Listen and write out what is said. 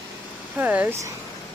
Because